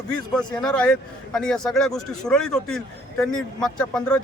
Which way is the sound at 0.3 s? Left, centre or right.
Centre.